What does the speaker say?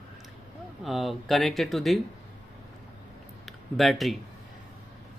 connected to the battery.